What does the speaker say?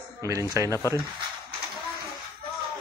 Made in China pa rin.